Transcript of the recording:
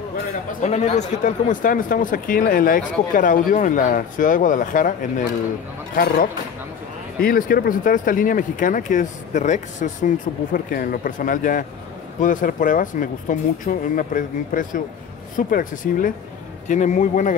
Hola amigos, ¿qué tal? ¿Cómo están? Estamos aquí en la Expo Car Audio en la ciudad de Guadalajara, en el Hard Rock. Y les quiero presentar esta línea mexicana que es de Rex. Es un subwoofer que en lo personal ya pude hacer pruebas, me gustó mucho, un precio súper accesible, tiene muy buena